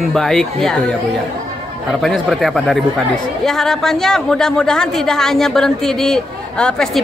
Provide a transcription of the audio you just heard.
Baik gitu ya Bu ya. Harapannya seperti apa dari Bu Kadis? Ya harapannya mudah-mudahan tidak hanya berhenti di festival.